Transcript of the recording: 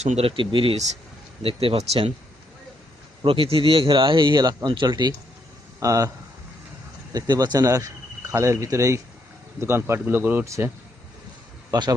সুন্দর একটি ব্রিজ দেখতে পাচ্ছেন। প্রকৃতি দিয়ে ঘেরা এই এলাকা অঞ্চলটি দেখতে পাচ্ছেন। আর খালের ভিতরেই দোকানপাটগুলো গড়ে উঠছে। পাশাপাশি।